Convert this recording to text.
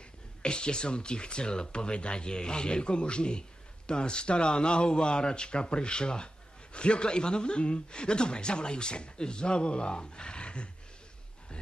Ešte som ti chcel povedať, že... Pán veľkomožný, tá stará nahováračka prišla. Fiokla Ivanovna? No dobre, zavolaj ju sem. Zavolám.